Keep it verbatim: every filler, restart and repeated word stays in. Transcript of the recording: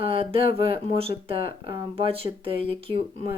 Де ви можете бачити, які ми